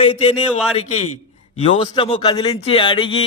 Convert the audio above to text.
అయితేనే వారికి యోష్టము కదిలించి అడిగి.